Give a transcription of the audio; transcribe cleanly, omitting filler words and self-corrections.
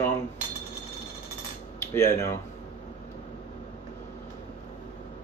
Strong. Yeah, no.